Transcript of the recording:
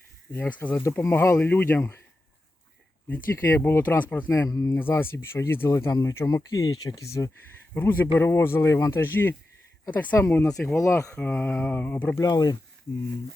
Як сказати, допомагали людям. Не тільки було транспортне засіб, що їздили там чумаки, чи якісь грузи перевозили, вантажі, а так само на цих валах обробляли.